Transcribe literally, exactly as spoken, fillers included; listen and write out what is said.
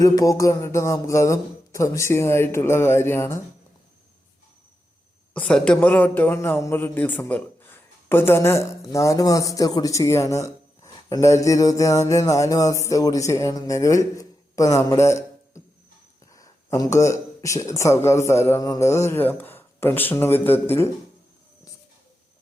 ഒരു പോക്ക് കണ്ടിട്ട് നമുക്കതും സംശയമായിട്ടുള്ള കാര്യമാണ്. September, October, November, December, ഇപ്പോൾ തന്നെ നാല് മാസത്തെ കുടിശ്ശികയാണ്. രണ്ടായിരത്തി ഇരുപത്തി നാലിലെ നാല് മാസത്തെ കുടിശ്ശികയാണ് നിലവിൽ ഇപ്പം നമ്മുടെ നമുക്ക് സർക്കാർ തരാനുള്ളത് പെൻഷൻ വിധത്തിൽ.